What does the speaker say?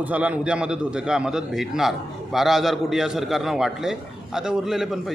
झाला आणि उद्या मदत होते का? मदत भेटणार. 12,000 कोटी या सरकारनं वाटले, आता उरलेले पण पैसे.